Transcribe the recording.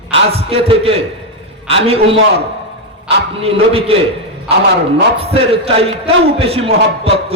আজকে থেকে আমি উমর আপনি নবীকে আমার নফসের চাইতেও বেশি মহব্বত।